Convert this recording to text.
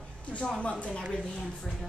There's only one thing I really am afraid of.